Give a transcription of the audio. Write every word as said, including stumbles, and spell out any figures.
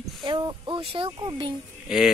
Eu, o Chico Bim. É.